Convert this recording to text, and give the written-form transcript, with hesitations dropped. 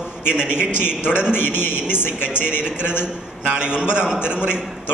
இந்த நிகழ்ச்சியை தொடர்ந்து இனிய இன்னிசை கச்சேரி இருக்கிறது. நாளை 9ஆம் திருமுறை.